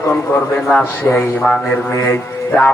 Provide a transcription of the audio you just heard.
করবে না, সে ইমানের নেই।